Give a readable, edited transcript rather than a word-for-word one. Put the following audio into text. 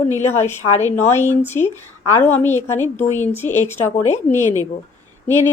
নিলে হয় 9.5 ইঞ্চি, আরও আমি এখানে 2 ইঞ্চি এক্সট্রা করে নিয়ে নেব। নিয়ে।